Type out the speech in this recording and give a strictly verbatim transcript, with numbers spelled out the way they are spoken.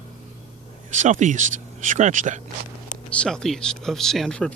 Southeast, scratch that, southeast of Sanford.